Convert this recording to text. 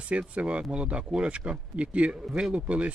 Ситцева, молода курочка, які вилупились.